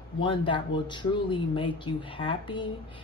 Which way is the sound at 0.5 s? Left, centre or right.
Centre.